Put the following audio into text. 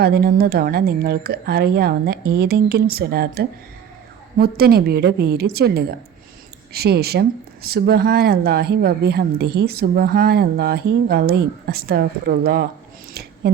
11 തവണ നിങ്ങൾക്ക് അറിയാവുന്ന ഏതെങ്കിലും സ്വലാത്ത് മുത്തുനബിയുടെ പേരിൽ ചൊല്ലുക. ശേഷം സുബ്ഹാനല്ലാഹി വബിഹംദിഹി സുബ്ഹാനല്ലാഹി വലീം അസ്തഗ്ഫിറുല്ലാഹ്.